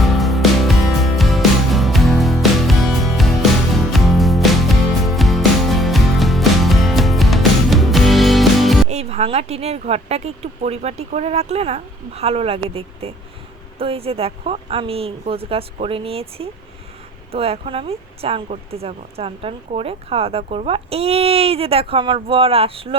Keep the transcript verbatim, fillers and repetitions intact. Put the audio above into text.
এই ভাঙা টিনের ঘরটাকে একটু পরিপাটি করে রাখলে না ভালো লাগে দেখতে। তো এই যে দেখো আমি গোছগাছ করে নিয়েছি। তো এখন আমি চান করতে যাব, চান টান করে খাওয়া দাওয়া করবো। এই যে দেখো আমার বর আসলো।